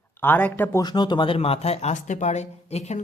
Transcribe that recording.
আর একটা প্রশ্ন তোমাদের মাথায় আসতে পারে, এখান।